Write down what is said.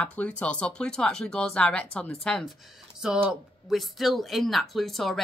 Pluto. So Pluto actually goes direct on the 10th. So we're still in that Pluto